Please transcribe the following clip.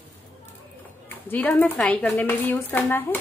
जीरा हमें फ्राई करने में भी यूज़ करना है।